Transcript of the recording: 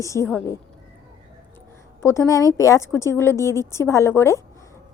বেশি হবে। প্রথমে আমি পেঁয়াজ কুচিগুলো দিয়ে দিচ্ছি ভালো করে।